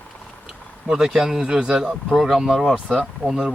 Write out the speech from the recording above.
Burada kendinize özel programlar varsa onları